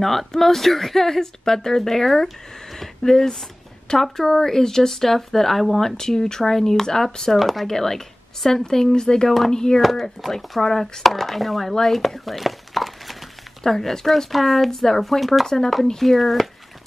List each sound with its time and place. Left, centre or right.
0.0 s speech: centre
3.0 s speech: centre
7.3 s speech: centre
7.6 s speech: centre
9.8 s speech: centre
15.0 s speech: centre
15.4 s speech: centre
16.0 s speech: centre